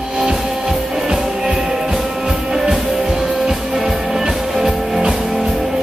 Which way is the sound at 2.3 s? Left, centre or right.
Right.